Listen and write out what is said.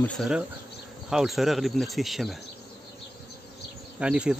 الفراغ، هاو الفراغ اللي بنات فيه الشمعة، يعني في.